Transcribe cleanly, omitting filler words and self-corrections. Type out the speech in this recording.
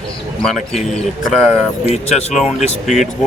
మనకి ఇక్కడ బీచెస్లో ఉండి స్పీడ్.